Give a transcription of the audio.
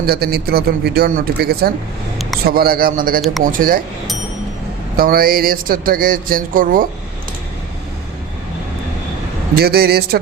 যাতে নিত্য নতুন ভিডিওর নোটিফিকেশান সবার আগে আপনাদের কাছে পৌঁছে যায়। তো আমরা এই রেজিস্টারটাকে চেঞ্জ করব, যেহেতু এই রেজিস্টার।